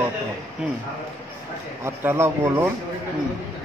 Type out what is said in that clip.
होतो. त्याला बोलून.